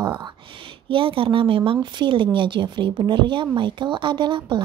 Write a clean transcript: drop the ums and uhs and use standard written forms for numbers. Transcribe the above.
Ya, karena memang feelingnya Jeffrey bener ya, Michael adalah pelaku.